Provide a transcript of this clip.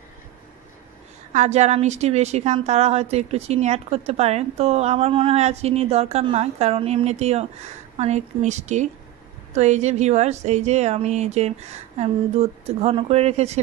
আর যারা মিষ্টি বেশি খান তারা হয়তো একটু চিনি অ্যাড করতে পারেন। তো আমার মনে হয় আর চিনি দরকার নয়, কারণ এমনিতেই অনেক মিষ্টি। তো এই যে ভিউয়ার্স, এই যে আমি যে দুধ ঘন করে রেখেছিলাম।